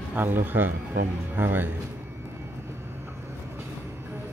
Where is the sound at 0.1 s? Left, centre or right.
Right.